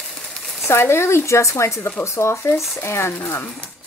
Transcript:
So I literally just went to the postal office and